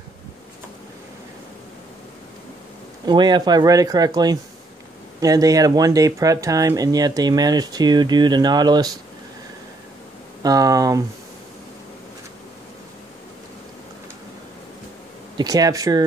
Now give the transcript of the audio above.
The way if I read it correctly, and they had a one-day prep time, and yet they managed to do the Nautilus. To capture.